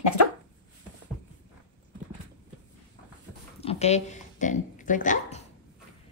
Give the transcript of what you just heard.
Next. Okay, then click that.